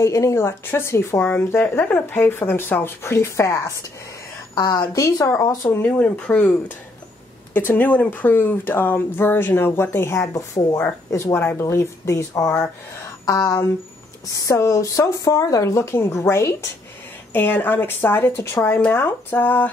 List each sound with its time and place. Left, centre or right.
0.0 s speech: left
4.6 s a woman's voice: left
5.4 s speech: left
5.8 s speech: left
7.5 s speech: left
10.2 s speech: left
11.3 s speech: left
13.2 s speech: left
17.3 s speech: left